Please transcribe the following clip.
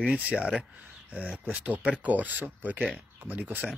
Iniziare questo percorso, poiché, come dico sempre,